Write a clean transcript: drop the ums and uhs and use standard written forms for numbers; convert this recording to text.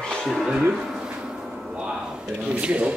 Shit, is that you? Wow.